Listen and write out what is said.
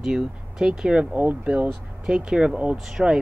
Due, take care of old bills, take care of old strife.